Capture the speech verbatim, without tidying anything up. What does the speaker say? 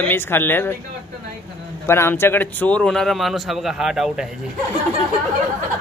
मीच खाल्ले, पण आमच्याकडे चोर होणारा माणूस हा बघा, हा डाऊट आहे जी.